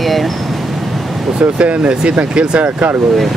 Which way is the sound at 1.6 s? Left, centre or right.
Right.